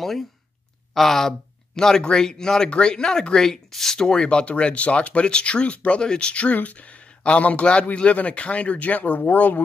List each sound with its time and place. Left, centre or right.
0.0 s speech: centre; by 9.6 s left